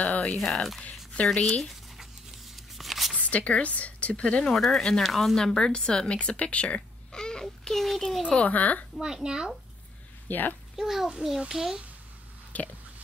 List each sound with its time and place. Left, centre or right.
0.1 s a sound: left
0.4 s a woman's voice: centre
2.0 s a sound: centre
3.2 s speech: left; by 5.0 s centre
5.0 s a woman's voice: centre
5.4 s speech: centre
6.1 s speech: left
7.1 s a sound: centre
8.5 s speech: left
9.0 s a child's voice: centre
10.2 s speech: left
10.8 s a child's voice: centre
12.5 s a sound: left